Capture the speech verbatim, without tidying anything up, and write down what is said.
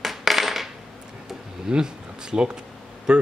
Mm, that's locked.